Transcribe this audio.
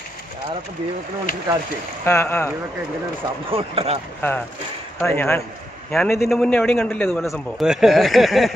ഞാനപ്പോ ദീപക്കിനെ വിളിച്ചിട്ട് കാണിച്ചേ, ദീപക്ക് എങ്ങനെ ഒരു സംഭവം. ഞാൻ ഇതിന്റെ മുന്നേ എവിടെയും കണ്ടില്ല ഇതുപോലെ സംഭവം.